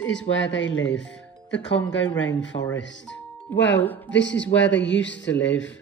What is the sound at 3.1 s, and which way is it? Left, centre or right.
Music, left.